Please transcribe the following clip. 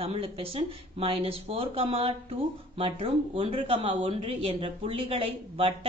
Tamil question, -4, 2 மற்றும் 1, 1 என்ற புள்ளிகளை வட்ட